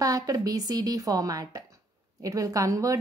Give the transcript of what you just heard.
Packed BCD format. It will convert